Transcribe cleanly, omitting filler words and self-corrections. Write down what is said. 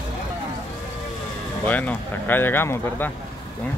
Bueno, hasta acá llegamos, ¿verdad?